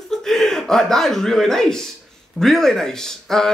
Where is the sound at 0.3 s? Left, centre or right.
Centre.